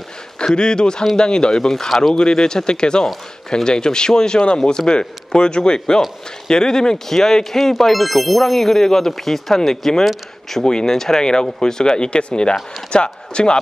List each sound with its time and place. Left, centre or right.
0.6 s speech: left